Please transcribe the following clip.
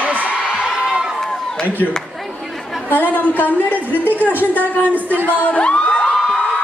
Thank you. ಅಲ್ಲ, ನಮ್ ಕನ್ನಡದ ಹೃತಿಕ್ ರೋಷನ್ ತರ ಕಾಣಿಸ್ತಿಲ್ವಾ ಅವರು?